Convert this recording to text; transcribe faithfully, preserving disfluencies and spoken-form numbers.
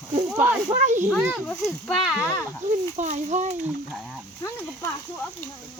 ปลายไฟ มันก็ถึกป่า ขึ้นปลายไฟ มันก็ป่าสัวพี่น้อง.